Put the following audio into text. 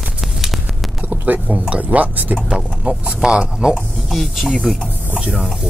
ということで、今回はステップワゴンのスパーダの EHEV、こちらの方。